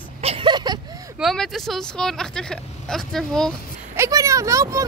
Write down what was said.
Mohamed is ons gewoon achtervolgd. Ik ben nu aan het lopen, want